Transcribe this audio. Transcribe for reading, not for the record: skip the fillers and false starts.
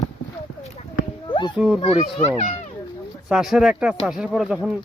প্রচুর পরিশ্রম। চাষের পরে যখন।